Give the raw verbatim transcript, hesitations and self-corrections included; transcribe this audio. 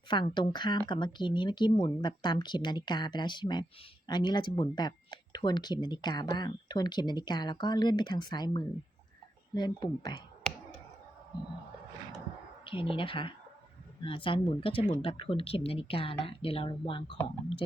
ฝั่งตรงข้ามกับเมื่อกี้นี้ เมื่อกี้หมุนแบบตามเข็มนาฬิกาไปแล้วใช่ไหม อันนี้เราจะหมุนแบบทวนเข็มนาฬิกาบ้าง ทวนเข็มนาฬิกาแล้วก็เลื่อนไปทางซ้ายมือ เลื่อนปุ่มไป แค่นี้นะคะ อาจารย์หมุนก็จะหมุนแบบทวนเข็มนาฬิกาแล้ว เดี๋ยวเราวางของจะ